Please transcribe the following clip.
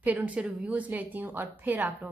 फिर उनसे रिव्यूज़ लेती हूँ और फिर आप लोगों।